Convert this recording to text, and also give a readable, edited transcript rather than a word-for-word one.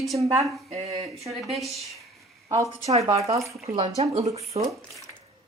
İçin ben şöyle 5-6 çay bardağı su kullanacağım. Ilık su.